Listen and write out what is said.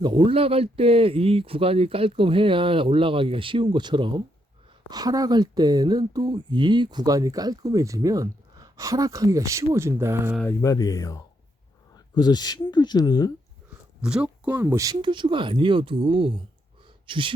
그러니까 올라갈 때 이 구간이 깔끔해야 올라가기가 쉬운 것처럼 하락할 때는 또 이 구간이 깔끔해지면 하락하기가 쉬워진다 이 말이에요. 그래서 신규주는 무조건 뭐 신규주가 아니어도 주식